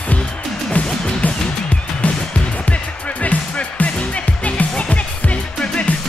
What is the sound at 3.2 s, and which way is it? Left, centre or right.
Music, left.